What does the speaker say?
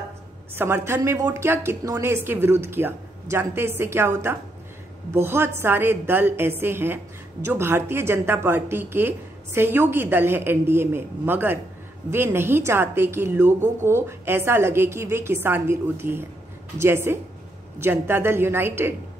समर्थन में वोट किया, कितनों ने इसके विरुद्ध किया। जानते हैं इससे क्या होता? बहुत सारे दल ऐसे हैं जो भारतीय जनता पार्टी के सहयोगी दल है एनडीए में, मगर वे नहीं चाहते कि लोगों को ऐसा लगे कि वे किसान विरोधी हैं। जैसे जनता दल यूनाइटेड।